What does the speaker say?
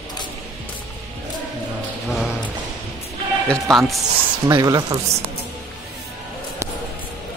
ইয়াত পাঞ্চ মাৰিবলৈ ভাল।